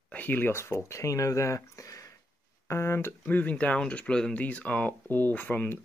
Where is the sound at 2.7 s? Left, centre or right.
Left.